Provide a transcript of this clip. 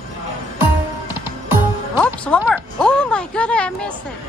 Oops, one more. Oh my God, I missed it.